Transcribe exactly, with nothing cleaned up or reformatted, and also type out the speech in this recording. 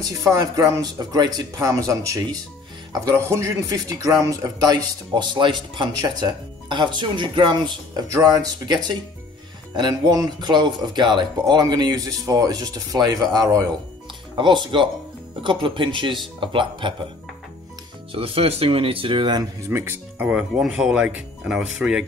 seventy-five grams of grated Parmesan cheese. I've got a hundred and fifty grams of diced or sliced pancetta. I have two hundred grams of dried spaghetti and then one clove of garlic, but all I'm gonna use this for is just to flavour our oil. I've also got a couple of pinches of black pepper. So the first thing we need to do then is mix our one whole egg and our three egg.